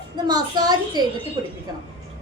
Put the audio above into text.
ഇത് മസാജ് ചെയ്തിട്ട് പിടിപ്പിക്കണം.